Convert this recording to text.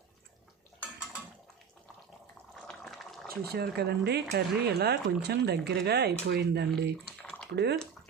చూశారు కదండి, కర్రీ ఇలా కొంచెం దగ్గరగా అయిపోయిందండి. ఇప్పుడు.